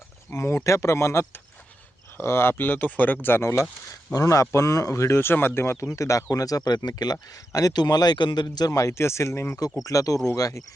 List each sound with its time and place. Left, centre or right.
0.3 s speech: left
4.1 s speech: left
6.8 s speech: left
8.7 s speech: left
9.8 s speech: left